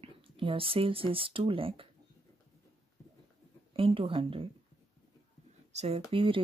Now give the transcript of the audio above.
Your sales is 2 lakh into 100. So your PV